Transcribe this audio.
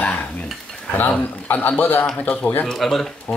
Ăn bớt ra, anh cho xuống nhé. Ừ, ăn bớt đi.